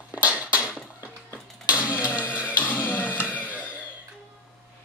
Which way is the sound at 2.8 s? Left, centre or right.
Left.